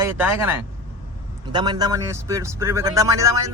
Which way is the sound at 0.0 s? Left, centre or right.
Centre.